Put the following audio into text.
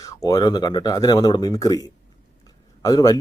ഓരോന്ന് കണ്ടിട്ട് അതിനെ വന്ന് ഇവിടെ മിമിക്രി ചെയ്യും. അതൊരു വലിയ.